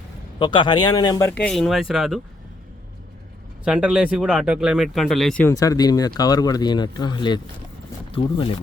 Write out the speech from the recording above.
ఒక హర్యానా నెంబర్కే ఇన్వాయిస్ రాదు. సెంట్రల్ ఏసీ కూడా auto climate control AC ఉంది సార్. దీని మీద కవర్ కూడా తీయనట్టు లేదు, తుడవలేదు.